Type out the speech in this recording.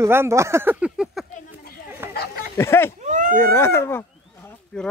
Sudando. Y Ronald,